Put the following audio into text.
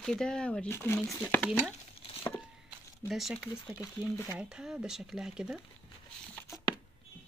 كده اوريكم السكينة، ده شكل السكاكين بتاعتها، ده شكلها كده.